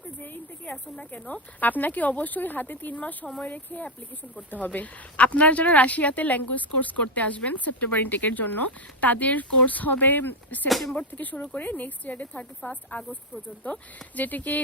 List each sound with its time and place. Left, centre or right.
0.2 s a woman's voice: left
10.7 s speech: centre
10.9 s a woman's voice: left